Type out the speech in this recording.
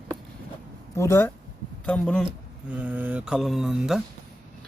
Bu da tam bunun kalınlığında.